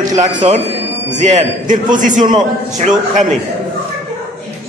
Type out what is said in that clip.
كلاكسون مزيان، دير positionnement، شعلو كاملين.